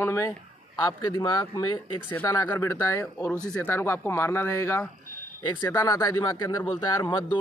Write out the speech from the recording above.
में आपके दिमाग में एक शैतान आकर बैठता है और उसी शैतान को आपको मारना रहेगा। एक शैतान आता है दिमाग के अंदर, बोलता है यार मत दौड़।